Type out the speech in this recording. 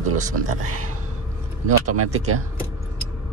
Dulu sebentar. Ini otomatis ya.